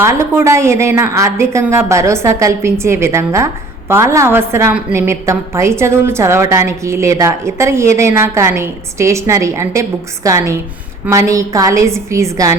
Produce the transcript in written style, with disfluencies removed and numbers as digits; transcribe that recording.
వాళ్ళు కూడా ఏదైనా ఆర్థికంగా భరోసా కల్పించే విధంగా వాళ్ళ అవసరం నిమిత్తం పై చదువులు చదవటానికి లేదా ఇతర ఏదైనా కానీ స్టేషనరీ అంటే బుక్స్ కానీ, money, college fee కానీ.